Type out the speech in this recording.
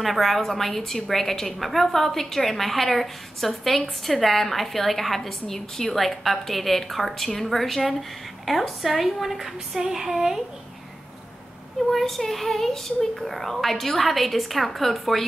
Whenever I was on my YouTube break, I changed my profile picture and my header. So thanks to them, I feel like I have this new cute, like updated cartoon version. Elsa, you want to come say hey? You want to say hey, sweet girl? I do have a discount code for you.